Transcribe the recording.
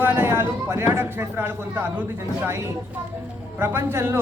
దేవాలయాలు, పర్యాటక క్షేత్రాలు కొంత అభివృద్ధి చెందుతాయి. ప్రపంచంలో.